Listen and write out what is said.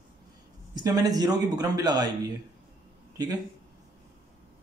इसमें मैंने ज़ीरो की बुकरम भी लगाई हुई है, ठीक है।